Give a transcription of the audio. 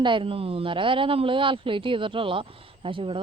ഉണ്ടായിരുന്നു. 3:30 വരെ നമ്മൾ കാൽക്കുലേറ്റ് ചെയ്തിട്ടുള്ളൂ. പക്ഷെ ഇവിടെ